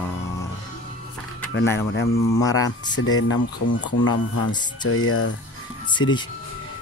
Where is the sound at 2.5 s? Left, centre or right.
Left.